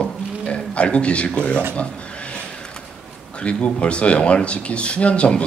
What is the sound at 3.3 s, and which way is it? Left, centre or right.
Speech, left.